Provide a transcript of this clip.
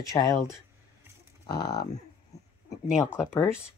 Child nail clippers.